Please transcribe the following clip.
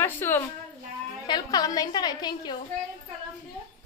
Masum help खालामनायनि थाखाय thank you.